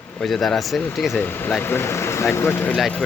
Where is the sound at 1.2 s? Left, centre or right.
Left.